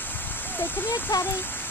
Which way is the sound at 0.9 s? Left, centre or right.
Left.